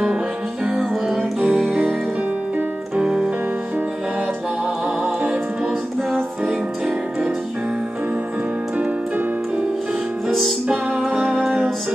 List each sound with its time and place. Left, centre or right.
1.0 s music: centre
3.0 s keyboard: centre
4.8 s music: right
11.1 s music: centre